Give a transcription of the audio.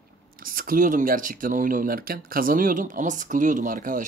Sıkılıyordum gerçekten oyun oynarken. Kazanıyordum ama sıkılıyordum arkadaşlar.